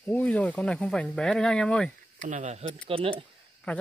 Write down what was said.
Ui rồi, con này không phải bé đâu nha anh em ơi. Con này phải hơn cân đấy. Cả.